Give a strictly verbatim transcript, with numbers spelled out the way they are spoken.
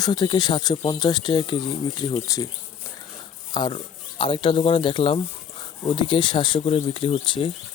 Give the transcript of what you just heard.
থেকে সাতশো পঞ্চাশ টাকা কেজি বিক্রি হচ্ছে। আর আরেকটা দোকানে দেখলাম ওদিকে সাতশো করে বিক্রি হচ্ছে।